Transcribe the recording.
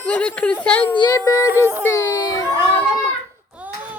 Kır, sen niye böylesin? Ağlama.